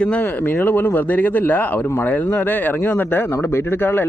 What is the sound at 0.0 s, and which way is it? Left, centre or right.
Speech, centre.